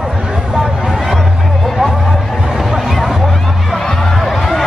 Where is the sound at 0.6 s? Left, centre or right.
Centre.